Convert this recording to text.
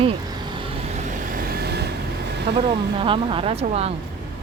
นี่ พระบรมนะคะมหาราชวัง